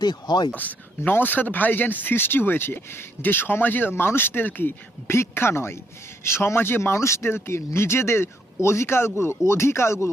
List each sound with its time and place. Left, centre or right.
0.0 s speech: left
0.5 s speech: left